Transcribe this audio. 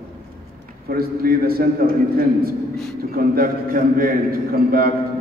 Firstly, the center intends to conduct campaign to combat